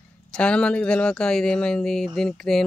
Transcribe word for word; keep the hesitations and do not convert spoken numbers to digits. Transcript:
చాలా మందికి తెలియక ఇదేమైంది, దీనికి ఏం.